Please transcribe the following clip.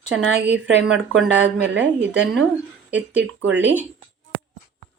ಚೆನ್ನಾಗಿ ಫ್ರೈ ಮಾಡ್ಕೊಂಡಾದಮೇಲೆ ಇದನ್ನು ಎತ್ತಿಟ್ಕೊಳ್ಳಿ.